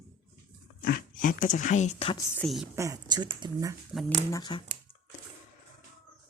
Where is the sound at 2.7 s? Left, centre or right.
Centre.